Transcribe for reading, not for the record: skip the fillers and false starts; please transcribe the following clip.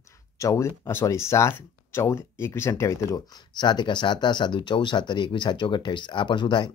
14, sorry, 7, 14, 21, 28. તો જો 7 એકા 7, 7 દુ 14, 7 તરી 21, 7 ચોક 28. આ પણ શું થાય?